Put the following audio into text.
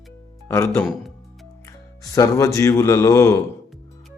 అర్థం: సర్వజీవులలో.